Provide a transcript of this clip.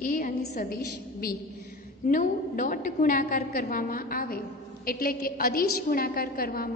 એ અને સદિશ બી નો ડોટ ગુણાકાર કરવામાં આવે, એટલે કે અદિશ ગુણાકાર કરવામાં.